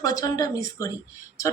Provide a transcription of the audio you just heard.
প্রচণ্ড মিস করি।